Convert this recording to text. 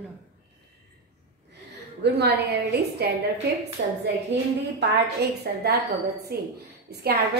Good morning everybody. Standard fifth, subject Hindi, part 1, Sardar Bhagat Singh. इसके hard.